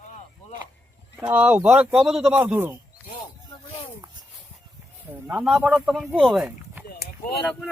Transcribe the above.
આ ઉભા રહો, કોમ હતું તમારું થોડું. ના ના પાડો તો તમને કહું હવે.